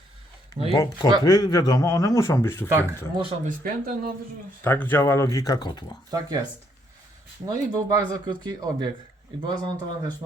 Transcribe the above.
No i Bo kotły, wiadomo, one muszą być tu wpięte. Tak, muszą być wpięte, no. Tak działa logika kotła. Tak jest. No i był bardzo krótki obieg. I była zamontowana też.